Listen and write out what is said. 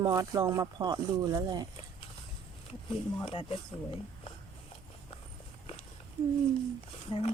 มอสลองมาเพาะดูแล้วแหละ ถ้า peat moss อาจจะสวย แล้ว